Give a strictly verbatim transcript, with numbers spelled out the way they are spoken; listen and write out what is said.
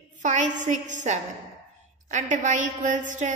Five six seven. అంటే y equals to.